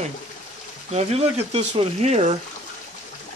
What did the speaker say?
Now if you look at this one here,